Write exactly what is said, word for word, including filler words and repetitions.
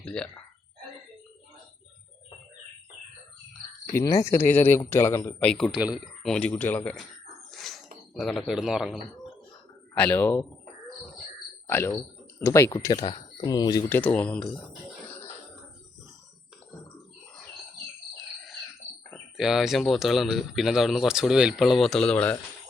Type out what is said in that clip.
ഇല്ല. പിന്നെ ചെറിയ ചെറിയ കുട്ടികളൊക്കെ ഉണ്ട്, പൈക്കുട്ടികൾ, മൂഞ്ചി കുട്ടികളൊക്കെ. അതൊക്കെ കണ്ടോ കിടന്ന് ഉറങ്ങണം. ഹലോ ഹലോ, ഇത് പൈക്കുട്ടിയാട്ടാ, ഇത് മൂഞ്ചിക്കുട്ടിയെ തോന്നുന്നുണ്ട്. അത്യാവശ്യം പോത്തുകളുണ്ട്. പിന്നെ അവിടുന്ന് കുറച്ചുകൂടി വലിപ്പമുള്ള പോത്തുകൾ ഇവിടെ.